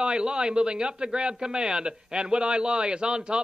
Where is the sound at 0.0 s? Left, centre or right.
Right.